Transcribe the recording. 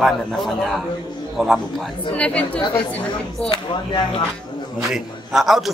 Nafanya collab pale. Na feel tu fiti, na feel poa. Mzee, out.